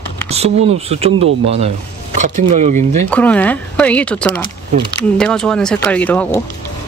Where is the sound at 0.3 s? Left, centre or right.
Right.